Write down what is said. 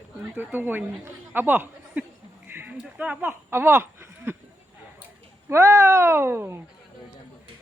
Untuk turun. Abah. Untuk tu Abah. Abah. Wow.